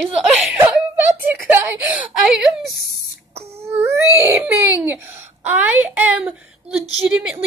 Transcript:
I'm about to cry. I am screaming. I am legitimately.